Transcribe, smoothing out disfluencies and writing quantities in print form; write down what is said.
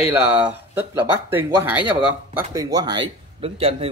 Đây là tích là Bát Tiên Quá Hải nha bà con, Bát Tiên Quá Hải đứng trên thiên.